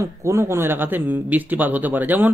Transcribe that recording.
কোনো কোনো এলাকাতে বৃষ্টিপাত হতে পারে। যেমন।